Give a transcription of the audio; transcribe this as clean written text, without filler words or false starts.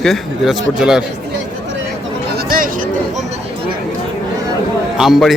দিনাজপুর জেলার আমবাড়ি।